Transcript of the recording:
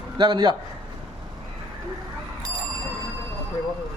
যা যা।